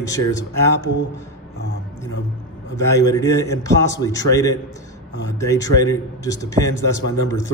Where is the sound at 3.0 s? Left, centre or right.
Centre.